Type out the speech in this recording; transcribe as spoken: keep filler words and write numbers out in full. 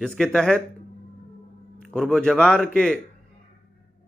जिसके तहत कुर्ब जवार के।